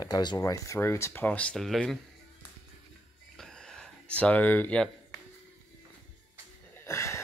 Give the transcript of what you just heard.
That goes all the way through to past the loom. So, yep.